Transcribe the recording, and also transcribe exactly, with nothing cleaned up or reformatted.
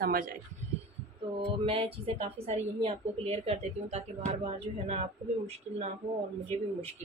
समझ आए। तो मैं चीज़ें काफ़ी सारी यहीं आपको क्लियर कर देती हूँ ताकि बार बार जो है ना आपको भी मुश्किल ना हो और मुझे भी मुश्किल।